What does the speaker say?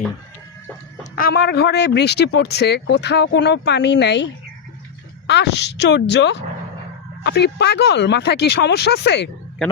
আমার ঘরে বৃষ্টি পড়ছে, কোথাও কোনো পানি নাই। আশ্চর্য, আপনি পাগল? মাথায় কি সমস্যা আছে? কেন?